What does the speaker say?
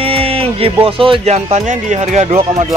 Ini Giboso jantannya di harga 2,8